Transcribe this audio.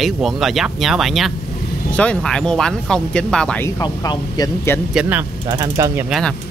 Quận Gò Vấp nha các bạn nha. Số điện thoại mua bánh 0937009995. Rồi Thanh cân giùm cái nào.